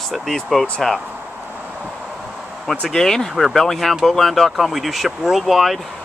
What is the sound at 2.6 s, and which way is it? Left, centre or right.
Speech, centre.